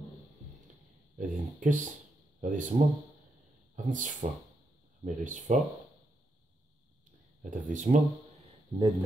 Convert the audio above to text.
Ad t-nekkes, ad ismeḍ, ad t-nṣeffa. Mi ɣa iṣeffa, ad tafed ismeḍ.